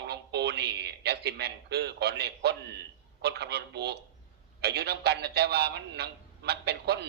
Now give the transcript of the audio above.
หลวงปู่นี่จักสิแม่นคือของเลขคนขับรถบุ ก็อยู่นำกันนะ แต่ว่ามันเป็นคน